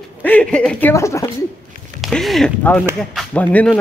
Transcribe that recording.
एक गिलास रक्सी। आउनु क्या, भनिदिनु न।